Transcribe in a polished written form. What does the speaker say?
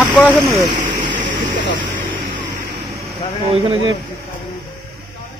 করা আছে আপনাদের? তো ওইখানে যে।